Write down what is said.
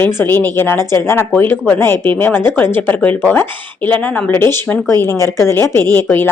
அப்படின்னு சொல்லி இன்றைக்கி நினச்சிருந்தேன். நான் கோயிலுக்கு போகிறேன் எப்பயுமே வந்து கொளஞ்சியப்பர் கோயில் போவேன். இல்லைன்னா நம்மளுடைய சிவன் கோயில் இங்கே இருக்குது இல்லையா, பெரிய கோயில்,